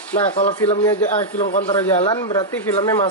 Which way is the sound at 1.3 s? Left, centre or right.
Left.